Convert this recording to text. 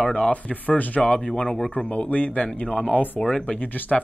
Start off your first job, you want to work remotely, then, you know, I'm all for it, but you just have